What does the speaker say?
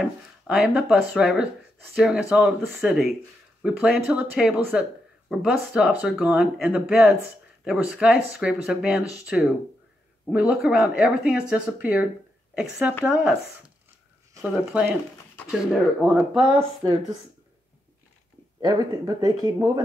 I am the bus driver, steering us all over the city. We play until the tables that were bus stops are gone and the beds that were skyscrapers have vanished too. When we look around, everything has disappeared except us. So they're playing, they're on a bus, they're just everything, but they keep moving.